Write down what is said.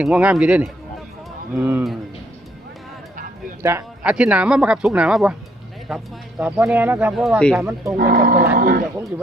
งัวงามอยู่เด้นี่ แต่อาทิตย์หน้ามาบ่ครับ ศุกร์หน้ามาบ่ ครับ ก็บ่แน่นะครับ เพราะว่าถ้ามันตรงกันกับตลาดอื่นก็คงสิ